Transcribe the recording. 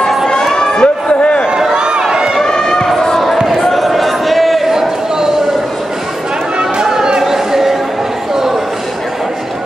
Lift the head.